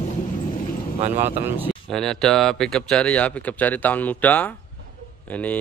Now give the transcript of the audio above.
Manual transmisi. Nah, ini ada pickup cherry ya, pickup cherry tahun muda. Ini.